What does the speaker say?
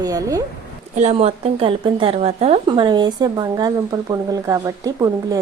వేయాలి. ఇలా మొత్తం కలిపిన తర్వాత మనం వేసే బంగాళదుంపలు పునుగులు కాబట్టి పునుగులు.